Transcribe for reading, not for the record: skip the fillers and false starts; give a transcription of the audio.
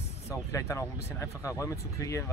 Es ist auch vielleicht dann auch ein bisschen einfacher, Räume zu kreieren.